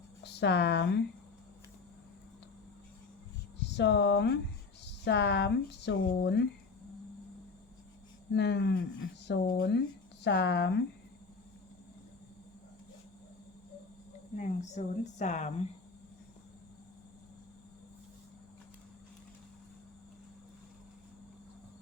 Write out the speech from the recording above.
3 230 103 103